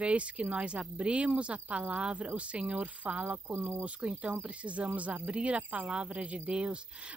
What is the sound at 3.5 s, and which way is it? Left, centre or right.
Speech, right.